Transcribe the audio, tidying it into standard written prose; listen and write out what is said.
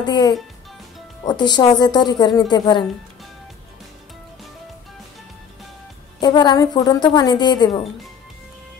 দিয়ে অতি সহজে তৈরি করে নিতে পারেন। এবার আমি ফুটন্ত পানি দিয়ে দেব।